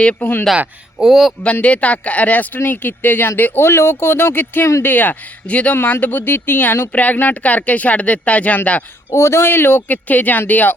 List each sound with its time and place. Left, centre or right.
0.2 s speech: left
0.9 s speech: centre
1.6 s speech: left
5.5 s speech: left
5.7 s speech: left
6.9 s speech: left
9.1 s speech: left
10.1 s speech: left